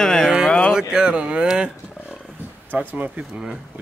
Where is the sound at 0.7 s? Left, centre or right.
Centre.